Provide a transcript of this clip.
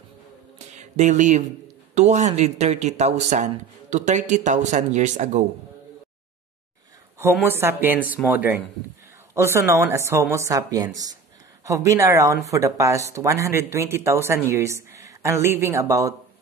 They lived 230,000 to 30,000 years ago. Homo sapiens modern, also known as Homo sapiens, have been around for the past 120,000 years and living about